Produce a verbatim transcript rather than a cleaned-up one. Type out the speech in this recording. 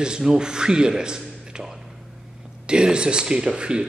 Is no fear at all. There is a state of fear.